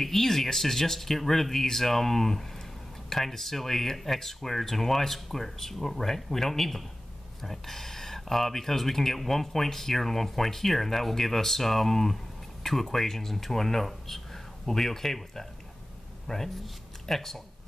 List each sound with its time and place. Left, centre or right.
0.0 s speech: centre